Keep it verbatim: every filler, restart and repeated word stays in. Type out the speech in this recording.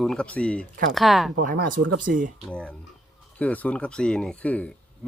ศูนย์กับสี่ ครับ ค่ะ คุณพ่อให้มาศูนย์กับสี่ แม่นคือศูนย์กับสี่นี่คือ